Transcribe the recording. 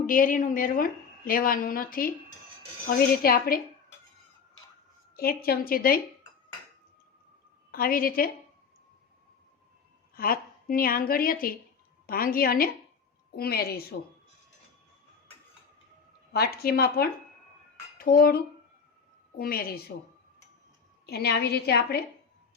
ડેરીનું મેળવણ લેવાનું નથી. આવી રીતે આપણે 1 ચમચી દહીં આવી રીતે હાથની આંગળીએથી ભાંગી અને ઉમેરીશું. વાટકીમાં પણ થોડું ઉમેરીશું. એને આવી રીતે આપણે.